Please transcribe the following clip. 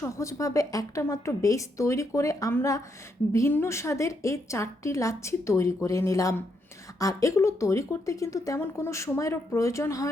সহজভাবে একটা মাত্র বেস তৈরি করে আমরা ভিন্ন স্বাদের এই চারটি লাচ্ছি তৈরি করে নিলাম। আর এগুলো তৈরি করতে কিন্তু তেমন কোনো সময়েরও প্রয়োজন হয়।